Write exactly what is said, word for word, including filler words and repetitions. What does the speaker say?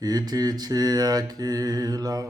কেটেছে একলা।